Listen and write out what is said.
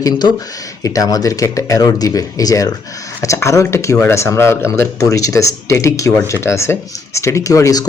কিন্তু এটা আমাদেরকে একটা এরর দিবে, এই যে এরর। আচ্ছা, আরও একটা কিওয়ার্ড আছে, আমরা আমাদের পরিচিত স্ট্যাটিক কিওয়ার্ড যেটা আছে, static keyword use.